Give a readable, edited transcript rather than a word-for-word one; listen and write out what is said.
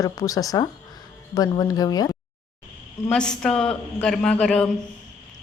खरपूस असा बनवून घेऊया. मस्त गरमागरम.